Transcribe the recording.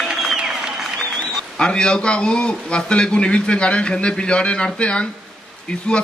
Argi daukagu gaztelekun ibiltzen garen jende piloaren artean.